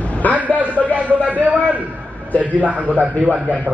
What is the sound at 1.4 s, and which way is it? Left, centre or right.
Speech, right.